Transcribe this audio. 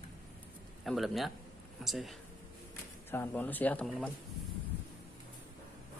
Emblemnya masih sangat mulus ya teman-teman.